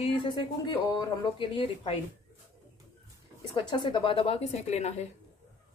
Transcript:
से सेकूंगी और हम लोग के लिए रिफाइन। इसको अच्छा से दबा दबा के सेक लेना है।